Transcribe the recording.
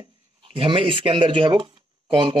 कि हमें इसके अंदर जो है वो कौन कौन।